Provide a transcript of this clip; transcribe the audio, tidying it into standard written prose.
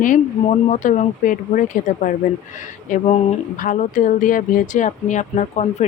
মন মতো এবং পেট ভরে খেতে পারবেন এবং ভালো তেল দিয়ে ভেজে আপনি আপনার।